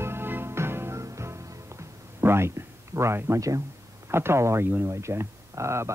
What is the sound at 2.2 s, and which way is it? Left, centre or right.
Speech, right.